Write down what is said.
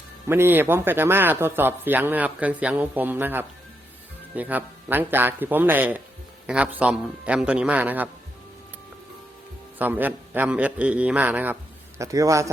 มื่อนี้ผมก็จะมาทดสอบเสียงนะครับ เครื่องเสียงของผมนะครับ นี่ครับ หลังจากที่ผมได้นะครับซ่อมแอมป์ตัวนี้มานะครับ ซ่อมแอมป์ SAE มานะครับก็ถือว่า